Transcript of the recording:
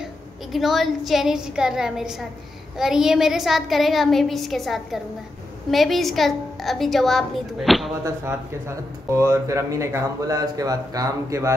Ignore challenge कर रहा है मेरे साथ। अगर ये मेरे साथ करेगा मैं भी इसके साथ करूँगा, मैं भी इसका अभी जवाब नहीं दूँगा। बैठा हुआ था साथ के साथ और फिर अम्मी ने काम बोला, उसके बाद काम के बाद।